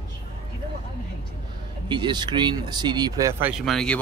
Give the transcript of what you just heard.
Heated screen, CD player, 5-speed manual gearbox.